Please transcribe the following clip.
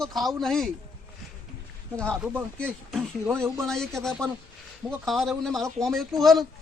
તો ખાવું નહીં. હાટું કે શીરો એવું બનાવીએ કહેતા, પણ હું ખાવા રહેવું ને મારો કોમ એટલું હોય ને.